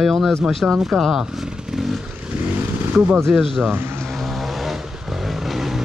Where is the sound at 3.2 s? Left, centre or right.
Centre.